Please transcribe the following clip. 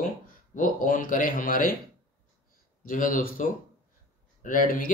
वो ऑन करें हमारे जो है दोस्तों रेडमी के।